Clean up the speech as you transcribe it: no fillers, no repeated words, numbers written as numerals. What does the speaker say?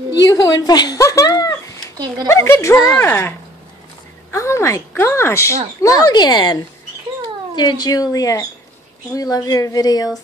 Yoo-hoo and Friends. What a good drawer! Oh my gosh! Logan! Dear Juliet, we love your videos.